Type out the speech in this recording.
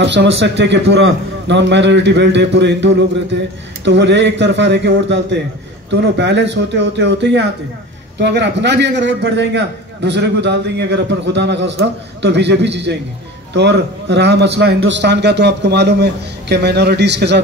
आप समझ सकते हैं कि पूरा non minority belt है, पूरे हिंदू लोग रहते हैं, तो वो एक तरफा रह के वोट डालते हैं, तो उन्होंने बैलेंस होते होते होते ही आते हैं। तो अगर अपना भी अगर वोट बढ़ जाएगा, दूसरे को डाल देंगे, अगर अपन खुदा ना खास्ता, तो बीजेपी जीत जाएंगे। तो और रहा मसला हिंदुस्तान का, तो आपको मालूम है कि माइनॉरिटीज़ के साथ।